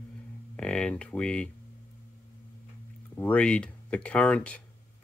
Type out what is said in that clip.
And we read the current.